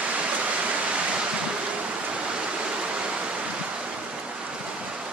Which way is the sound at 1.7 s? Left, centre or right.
Right.